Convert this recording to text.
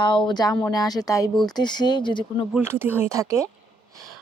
যা মনে আসে তাই বলতেছি, যদি কোনো ভুল ত্রুটি হয়ে থাকে।